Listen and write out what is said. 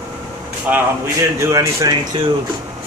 We didn't do anything to